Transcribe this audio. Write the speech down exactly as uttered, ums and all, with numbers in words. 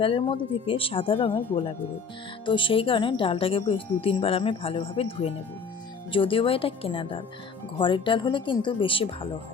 ডালের মধ্যে থেকে সাদা রঙের গোলা বেরোয়, তো সেই কারণে ডালটাকে বেশ দু তিনবার আমি ভালোভাবে ধুয়ে নেব। যদিও বা এটা কেনা ডাল, ঘরের ডাল হলে কিন্তু বেশি ভালো হয়।